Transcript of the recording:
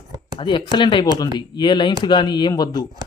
అది ఎక్సలెంట్ అయిపోతుంది. ఏ లైన్స్ కానీ ఏం వద్దు.